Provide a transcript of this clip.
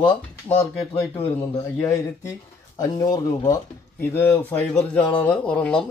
Market rate വരുന്നുണ്ട് 5500 രൂപ. ഇത് ഫൈബർ ജാളാണ് ഒരെണ്ണം.